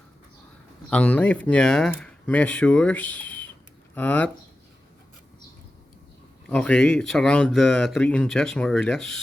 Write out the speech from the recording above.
Ang knife niya measures at, okay, it's around 3 inches more or less.